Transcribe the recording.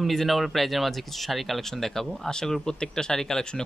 Reasonable প্রাইজের মাঝে কিছু শাড়ি কালেকশন দেখাবো। আশা করি প্রত্যেকটা শাড়ি কালেকশনে।